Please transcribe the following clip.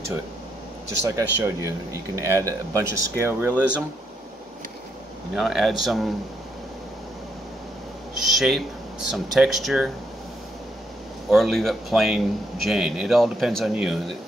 To it, just like I showed you. You can add a bunch of scale realism, you know, add some shape, some texture, or leave it plain Jane. It all depends on you.